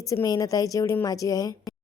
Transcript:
मेहनत आहे जेवढी माझी आहे.